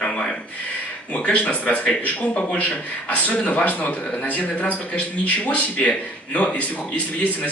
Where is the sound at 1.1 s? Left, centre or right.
Left.